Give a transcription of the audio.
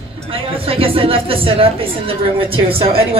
I guess I left the serapes in the room with you. So anyway.